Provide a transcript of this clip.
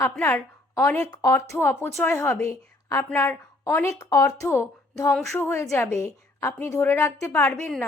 আপনার অনেক অর্থ অপচয় হবে, আপনার অনেক অর্থ ধ্বংস হয়ে যাবে, আপনি ধরে রাখতে পারবেন না।